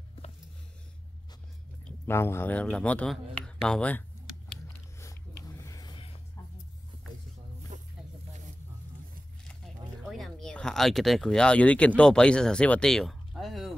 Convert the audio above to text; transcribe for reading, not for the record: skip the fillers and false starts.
Vamos a ver la moto, ¿eh? Vamos a ver. Hoy dan miedo. Hay que tener cuidado. Yo digo que en todo país es así, batillo.